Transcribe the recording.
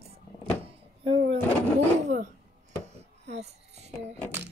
Remove.